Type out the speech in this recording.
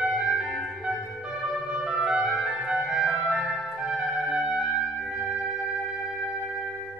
(no speech)